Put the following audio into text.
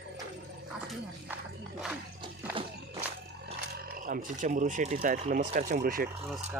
आमचे चमरू शेठ इथं आहेत. नमस्कार चमरू शेठ. नमस्कार.